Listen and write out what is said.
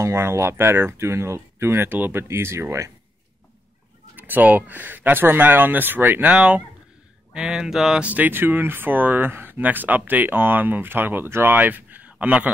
Run a lot better doing it a little bit easier way. So that's where I'm at on this right now. And stay tuned for next update on when we talk about the drive. I'm not going.